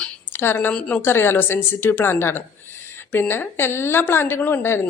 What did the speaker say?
കാരണം നമുക്കറിയാലോ സെൻസിറ്റീവ് പ്ലാന്റാണ്. പിന്നെ എല്ലാ പ്ലാന്റുകളും ഉണ്ടായിരുന്നു.